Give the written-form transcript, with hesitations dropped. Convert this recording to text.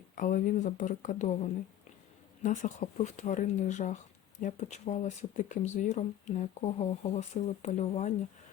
Але він забарикадований. Нас охопив тваринний жах. Я почувалася диким звіром, на якого оголосили полювання.